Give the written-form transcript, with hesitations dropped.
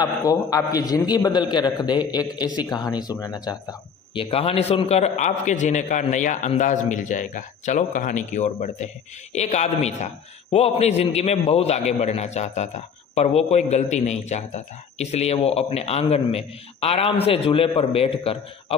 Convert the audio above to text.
आपको आपकी ज़िंदगी बदल के रख दे एक ऐसी कहानी सुनाना चाहता हूँ। ये कहानी सुनकर आपके जीने का नया अंदाज मिल जाएगा। चलो कहानी की ओर बढ़ते हैं। एक आदमी था, वो अपनी ज़िंदगी में बहुत आगे बढ़ना चाहता था, पर वो कोई गलती नहीं चाहता था। इसलिए वो अपने आंगन में आराम से झूले पर बैठकर।